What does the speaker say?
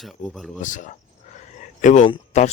ও ভালোবাসা। এবং তার।